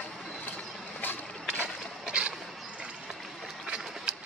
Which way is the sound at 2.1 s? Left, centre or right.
Right.